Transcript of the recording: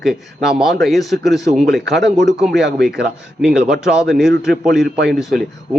நாம் ஆண்டவர் இயேசு கிறிஸ்து உங்களை கடன் கொடுக்கும்படியாக வைக்கிறார். நீங்கள் வற்றாத நீரூற்றை போல் இருப்பாய் என்று சொல்லி.